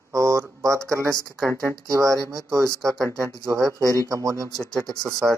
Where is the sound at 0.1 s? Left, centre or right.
Right.